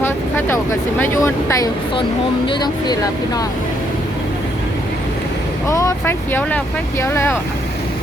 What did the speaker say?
เขาเจ้าก็สิมาอยู่ใต้ต้นโฮมอยู่จังซี่ล่ะพี่น้อง โอ้ไฟเขียวแล้วไฟเขียวแล้ว